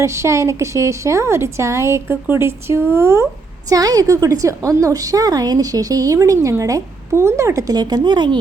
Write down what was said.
Fresh ആയതിനൊക്കെ ശേഷം ഒരു ചായയൊക്കെ കുടിച്ചു. ചായയൊക്കെ കുടിച്ച് ഒന്ന് ഉഷാറായതിന് ശേഷം ഈവനിങ് ഞങ്ങളുടെ പൂന്തോട്ടത്തിലേക്കൊന്ന് ഇറങ്ങി.